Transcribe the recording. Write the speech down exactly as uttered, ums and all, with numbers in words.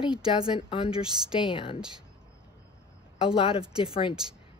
Doesn't understand a lot of different